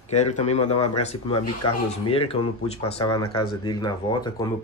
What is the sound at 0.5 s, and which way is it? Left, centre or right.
Speech, left.